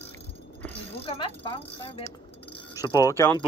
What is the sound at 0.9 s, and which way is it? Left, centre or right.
Speech, centre.